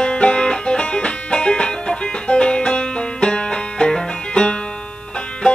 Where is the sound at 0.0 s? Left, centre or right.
Left.